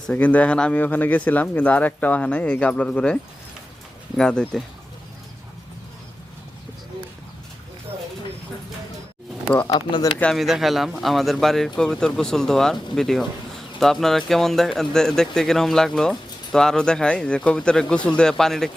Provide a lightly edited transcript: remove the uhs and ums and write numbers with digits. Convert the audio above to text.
কিন্তু এখন আমি ওখানে গেছিলাম, কিন্তু আর একটা আহে নাই এই গাবলার করে গা ধুইতে। তো আপনাদেরকে আমি দেখাইলাম আমাদের বাড়ির কবিতর গোসল ধোয়ার ভিডিও। তো আপনারা কেমন দেখতে কিরকম লাগলো, তো আরও দেখাই যে কবিতরের গোসল দেওয়া পানিটা।